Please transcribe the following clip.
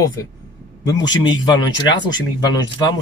My musimy ich walnąć raz, musimy ich walnąć dwa,